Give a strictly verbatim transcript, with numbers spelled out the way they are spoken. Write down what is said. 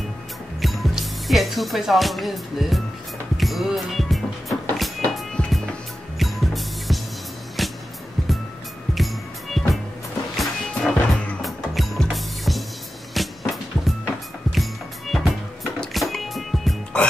He had toothpaste all over his lips. Ugh.